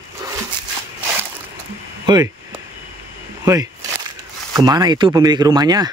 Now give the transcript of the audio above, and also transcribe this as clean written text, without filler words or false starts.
Hoi, hoi, kemana itu pemilik rumahnya?